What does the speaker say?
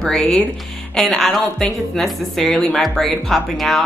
Braid, and I don't think it's necessarily my braid popping out.